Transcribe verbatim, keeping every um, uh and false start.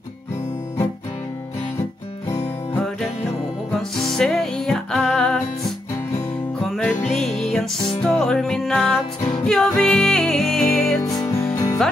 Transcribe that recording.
Hörde någon säga att kommer bli en stormig natt. Jag vet.